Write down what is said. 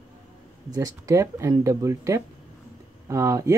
Just tap and double tap.